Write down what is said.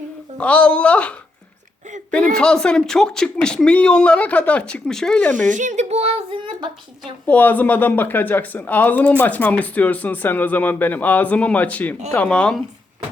Allah! Benim tansiyonum çok çıkmış. Milyonlara kadar çıkmış, öyle mi? Şimdi boğazına bakacağım. Boğazımadan bakacaksın. Ağzımı mı açmamı istiyorsun sen o zaman benim? Ağzımı mı açayım? Tamam.